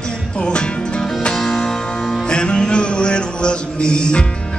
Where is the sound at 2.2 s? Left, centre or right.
Left.